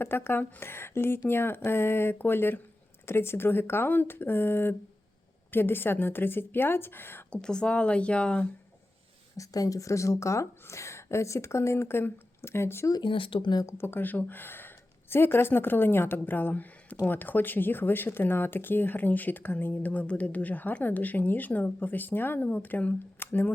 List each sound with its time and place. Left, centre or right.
0.0 s speech: left
7.3 s speech: centre
9.4 s speech: left
13.8 s speech: left
23.2 s speech: left